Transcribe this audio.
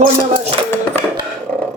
Koymaya başlıyoruz.